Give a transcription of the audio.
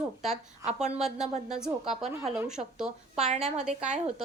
झोपतात. आपण मधनं मधनं झोका पण हलवू शकतो. पाळण्यामध्ये काय होतं?